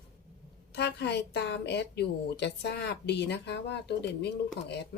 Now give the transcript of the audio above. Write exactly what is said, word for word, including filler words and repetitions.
ถ้าใครตามแอดอยู่จะทราบดีนะคะว่าตัวเด่นวิ่งรูดของแอด